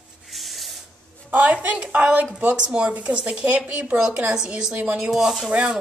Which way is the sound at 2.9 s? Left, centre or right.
Right.